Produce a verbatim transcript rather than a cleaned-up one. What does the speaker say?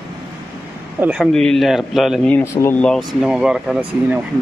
الحمد لله رب العالمين، وصلى الله وسلم وبارك على سيدنا محمد.